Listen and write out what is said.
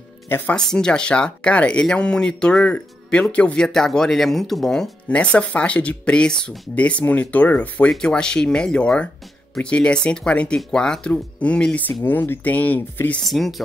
É facinho de achar. Cara, ele é um monitor, pelo que eu vi até agora, ele é muito bom. Nessa faixa de preço desse monitor, foi o que eu achei melhor, porque ele é 144, 1 milissegundo e tem FreeSync,